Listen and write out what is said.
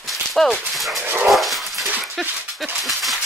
Whoa.